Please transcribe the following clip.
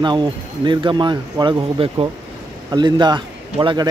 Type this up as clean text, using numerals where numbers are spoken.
ನಾವು ನಿರ್ಗಮ ಒಳಗೆ ಹೋಗಬೇಕು. ಅಲ್ಲಿಂದ ಒಳಗಡೆ.